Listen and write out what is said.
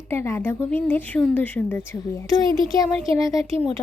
একটা রাধা গোবিন্দের সুন্দর সুন্দর ছবি আছে। তো এদিকে আমার কেনাকাটি।